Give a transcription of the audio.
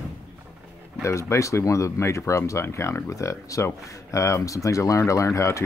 That was basically one of the major problems I encountered with that. So some things I learned how to